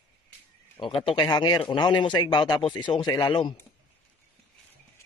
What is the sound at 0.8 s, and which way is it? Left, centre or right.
Speech, left.